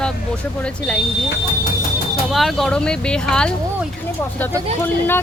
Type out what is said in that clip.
সব বসে পড়েছি লাইন দিয়ে, সবার গরমে বেহাল। যতক্ষণ না।